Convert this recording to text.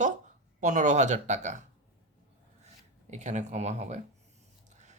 15,000 টাকা। এখানে কমা হবে।